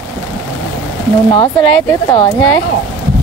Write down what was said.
Nó sẽ lấy tứ tỏ thế.